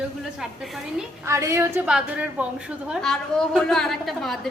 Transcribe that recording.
ওগুলো ছাড়তে পারিনি। আর এই হচ্ছে বাদরের বংশধর। আর ও হলো আর একটা বাঁদর।